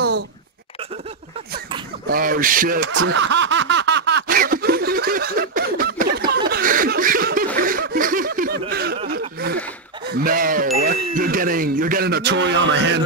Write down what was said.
Oh shit. No, you're getting a Toriyama hand.